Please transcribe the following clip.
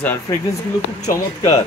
আর ফ্রেগ্রেন্সগুলো খুব চমৎকার।